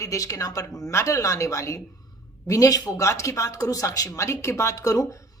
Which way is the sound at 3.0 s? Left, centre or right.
Left.